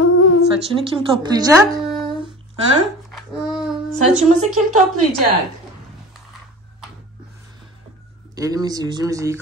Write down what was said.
Saçını kim toplayacak? Ha? Saçımızı kim toplayacak? Elimizi yüzümüzü.